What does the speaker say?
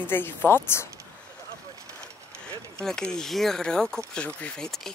Idee wat. En dan kun je hier er ook op, dus ook wie weet ik.